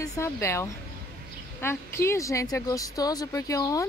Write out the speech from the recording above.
Isabel. Aqui, gente, é gostoso porque onde